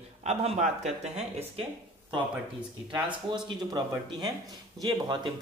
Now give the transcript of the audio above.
अब हम बात करते हैं इसके प्रॉपर्टीज की। ट्रांसपोज की जो प्रॉपर्टी है ये बहुत।